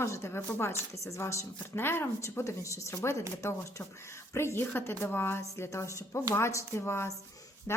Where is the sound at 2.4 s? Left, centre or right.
Left.